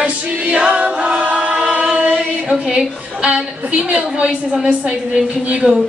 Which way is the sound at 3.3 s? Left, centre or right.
Right.